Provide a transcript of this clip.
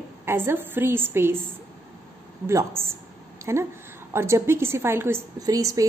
As a free space blocks, है ना। और जब भी किसी फाइल को फ्री स्पेस